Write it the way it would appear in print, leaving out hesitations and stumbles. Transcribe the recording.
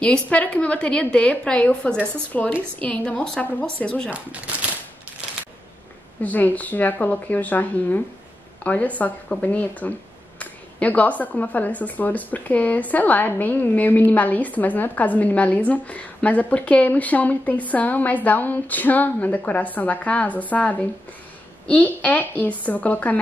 E eu espero que minha bateria dê pra eu fazer essas flores e ainda mostrar pra vocês o jarro. Gente, já coloquei o jarrinho. Olha só que ficou bonito. Eu gosto, como eu falei, dessas flores porque, sei lá, é bem meio minimalista, mas não é por causa do minimalismo, mas é porque não chama muita atenção, mas dá um tchan na decoração da casa, sabe? E é isso, eu vou colocar minha